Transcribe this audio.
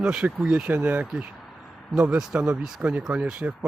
No, szykuje się na jakieś nowe stanowisko, niekoniecznie w